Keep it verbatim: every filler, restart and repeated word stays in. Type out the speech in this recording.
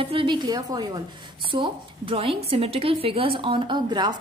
That will be clear for you all. So drawing symmetrical figures on a graph.